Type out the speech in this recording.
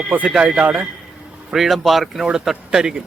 ഓപ്പോസിറ്റായിട്ടാണ്, freedom പാർക്കിനോട് തൊട്ടരികിൽ.